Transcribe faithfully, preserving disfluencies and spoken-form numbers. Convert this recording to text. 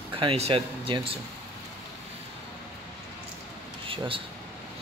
看一下电池。Сейчас.